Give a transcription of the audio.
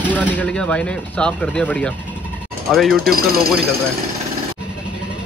पूरा निकल गया, भाई ने साफ कर दिया बढ़िया। अब ये यूट्यूब का लोगो निकल रहा है।